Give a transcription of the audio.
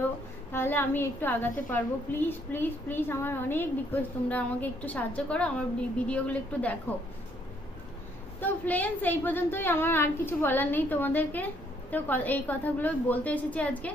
তাহলে আমি একটু আগাতে পারবো। Please please please, আমার অনেক রিকোয়েস্ট, তোমরা আমাকে একটু সাহায্য করো, আমার ভিডিওগুলো একটু দেখো। তো ফ্রেন্ডস, এই পর্যন্তই, আমার আর কিছু বলার নেই তোমাদেরকে। তো এই কথাগুলো বলতে এসেছি আজকে।